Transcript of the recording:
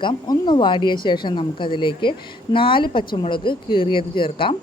ഒന്ന് വാടിയ ശേഷം നമുക്കതിലേക്ക് 4 പച്ചമുളക് കീറിയത് ചേർക്കാം.